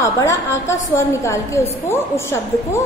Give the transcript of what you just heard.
बड़ा आ का स्वर निकाल के उसको, उस शब्द को।